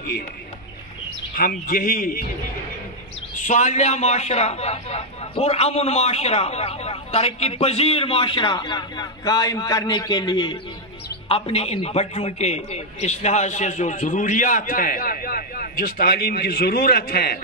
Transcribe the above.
है। हम यही सालिह माशरा, पुरअमन माशरा, तरक्की पजीर माशरा कायम करने के लिए अपने इन बच्चों के इस लिहाज से जो ज़रूरियात है, जिस तालीम की ज़रूरत है।